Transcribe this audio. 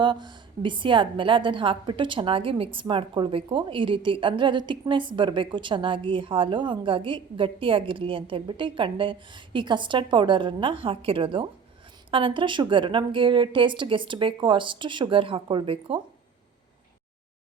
ಬಿಸಿ ಆದಮೇಲೆ ಅದನ್ನು ಹಾಕಿಬಿಟ್ಟು ಚೆನ್ನಾಗಿ ಮಿಕ್ಸ್ ಮಾಡ್ಕೊಳ್ಬೇಕು ಈ ರೀತಿ. ಅಂದರೆ ಅದು ತಿಕ್ನೆಸ್ ಬರಬೇಕು ಚೆನ್ನಾಗಿ ಹಾಲು, ಹಾಗಾಗಿ ಗಟ್ಟಿಯಾಗಿರಲಿ ಅಂತ ಹೇಳ್ಬಿಟ್ಟು ಈ ಕಸ್ಟರ್ಡ್ ಪೌಡರನ್ನು ಹಾಕಿರೋದು. ಆನಂತರ ಶುಗರ್, ನಮಗೆ ಟೇಸ್ಟ್ಗೆ ಎಷ್ಟು ಬೇಕೋ ಅಷ್ಟು ಶುಗರ್ ಹಾಕ್ಕೊಳ್ಬೇಕು.